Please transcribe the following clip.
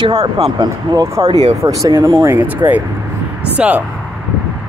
Your heart pumping. A little cardio first thing in the morning. It's great. So,